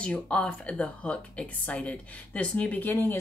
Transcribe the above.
You off the hook excited. This new beginning is